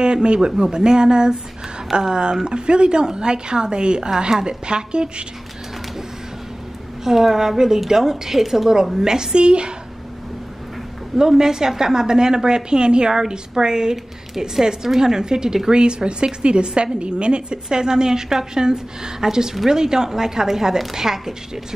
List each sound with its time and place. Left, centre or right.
0.0 s a man's voice: right
7.1 s a woman's voice: centre; by 9.7 s right
11.1 s a woman's voice: centre